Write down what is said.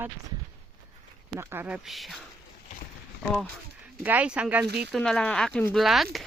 Nakarep siya. Oh, guys, hanggang dito na lang ang aking vlog.